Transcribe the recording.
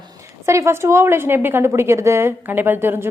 சரி, first ovulation எப்படி கண்டுபிடிக்கிறது? கண்டிப்பாக தெரிஞ்சு.